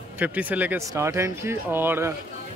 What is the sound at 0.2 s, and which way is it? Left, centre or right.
Speech, centre.